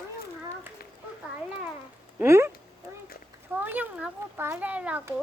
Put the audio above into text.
조용하고 말해. 응? 조용하고 말해라고.